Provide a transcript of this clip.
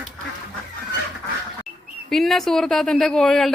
പിന്നെ സൂറത്താത്തന്റെ കോഴികളുടെ